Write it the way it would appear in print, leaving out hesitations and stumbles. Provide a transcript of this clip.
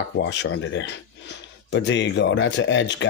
Washer under there. But there you go. That's an edge guard.